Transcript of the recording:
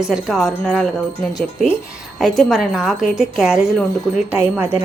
సరికి 6:30 అలాగ అవుతుందని చెప్పి. అయితే మరి నాకైతే క్యారేజీలు వండుకునే టైం అదే.